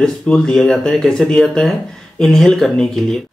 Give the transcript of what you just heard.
रेस्प्यूल दिया जाता है। कैसे दिया जाता है? इनहेल करने के लिए।